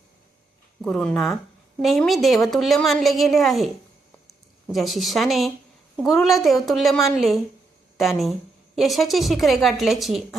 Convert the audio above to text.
गुरूंना नेहमी देवतुल्य मानले गेले आहे. ज्या शिष्याने गुरुला देवतुल्य मानले, त्याने यशाची शिखरे गाठल्याची.